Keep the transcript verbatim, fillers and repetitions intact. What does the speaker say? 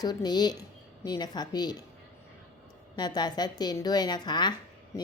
ชุดนี้นี่นะคะพี่ หน้าตาชัดเจนด้วยนะคะ